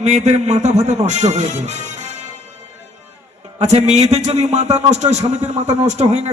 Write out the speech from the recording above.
মেয়েদের মাথা ফাতা নষ্ট হয়ে যায়। আচ্ছা, মেয়েদের যদি মাথা নষ্ট হয়, স্বামীদের মাথা নষ্ট হয় না?